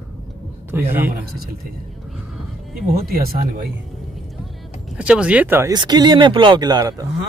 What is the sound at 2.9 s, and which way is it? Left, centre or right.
Speech, right.